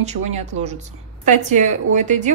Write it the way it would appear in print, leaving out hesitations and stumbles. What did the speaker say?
Ничего не отложится. Кстати, у этой девушки